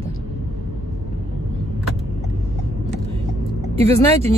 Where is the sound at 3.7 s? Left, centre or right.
Centre.